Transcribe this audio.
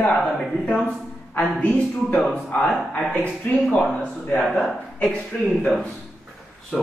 Are the middle terms, and these two terms are at extreme corners, so they are the extreme terms. So